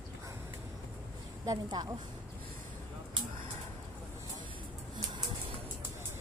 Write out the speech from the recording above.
Daming tao.